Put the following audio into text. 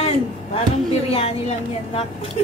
Parang biryani lang yan, nak.